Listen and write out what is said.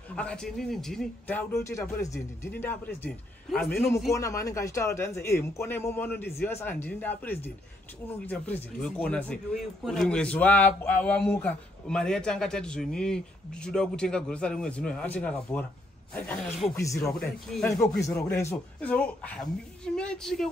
Akati, "Inini ndini ndakuda kutoita president, ndini ndaapresident." Hameno mukona maanenge achitaura kuti hanzi, "E, mukona imomo vanondiziva, saka ndini ndaapresident." Unokuita president wekona sei? Rimwe zuva wamuka, mari yatanga tati zvoni toda kutenga grocery rimwe dzino, atenga kabhora, anenge achikokwizirwa kudai, anenge kudai. So tisvike.